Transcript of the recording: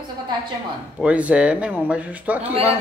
Pensou que eu tava te chamando. Pois é, meu irmão, mas eu estou aqui, mas não